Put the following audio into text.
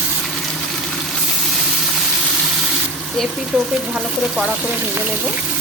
এপিট ওপিট ভালো করে কড়া করে ভেজে নেব।